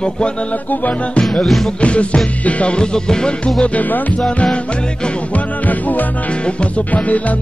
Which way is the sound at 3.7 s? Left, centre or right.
Left.